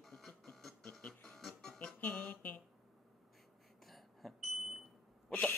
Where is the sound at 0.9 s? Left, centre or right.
Centre.